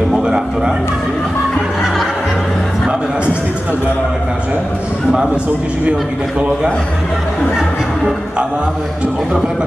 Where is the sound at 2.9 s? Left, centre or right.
Centre.